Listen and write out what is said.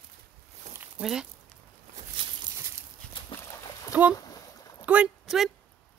Ready? Go on. Go in, swim.